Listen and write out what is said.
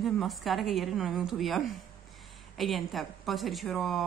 Il mascara che ieri non è venuto via. E niente, poi se riceverò.